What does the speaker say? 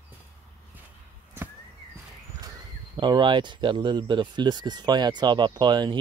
Alright, got a little bit of Liske's Feuerzauber pollen